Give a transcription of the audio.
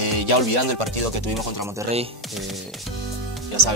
Ya olvidando el partido que tuvimos contra Monterrey, ya saben.